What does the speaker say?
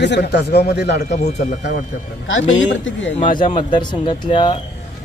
पण तासगावमध्ये लाडका भाऊ चालला, काय वाटतंय आपल्याला? काय पहिली प्रतिक्रिया आहे? माझ्या मतदारसंघातल्या.